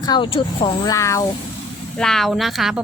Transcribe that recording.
เข้าชุดของลาว ลาวนะคะ